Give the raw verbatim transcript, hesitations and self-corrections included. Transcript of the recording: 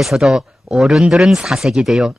에서도 어른들은 사색이 되어.